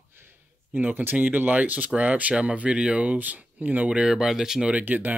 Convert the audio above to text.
You know, continue to like, subscribe, share my videos, you know, with everybody that you know that get down.